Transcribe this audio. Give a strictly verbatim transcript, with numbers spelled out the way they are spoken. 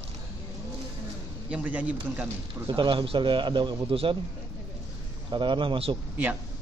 Yang berjanji bukan kami, perusahaan. Setelah misalnya ada keputusan, katakanlah masuk. Iya.